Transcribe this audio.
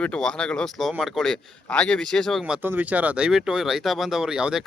ದಯವಿಟ್ಟು ವಾಹನಗಳು ಸ್ಲೋ ಮಾಡ್ಕೊಳ್ಳಿ. ಹಾಗೆ ವಿಶೇಷವಾಗಿ ಮತ್ತೊಂದು ವಿಚಾರ, ದಯವಿಟ್ಟು ರೈತ ಬಂದವರು ಯಾವುದೇ.